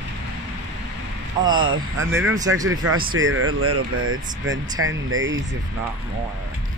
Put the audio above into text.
And maybe I'm sexually frustrated a little bit. It's been 10 days, if not more.